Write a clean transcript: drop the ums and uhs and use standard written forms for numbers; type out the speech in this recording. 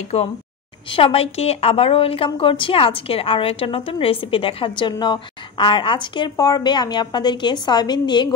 সবাইকে আবারও welcome করছি আজকের আরও একটা নতুন রেসিপি দেখার জন্য। আর আজকের পর্বে আমি আপনাদেরকে সয়াবিন দিয়ে